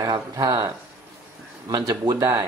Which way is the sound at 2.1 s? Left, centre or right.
Right.